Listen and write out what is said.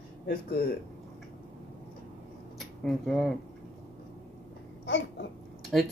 It's good. It's good. It's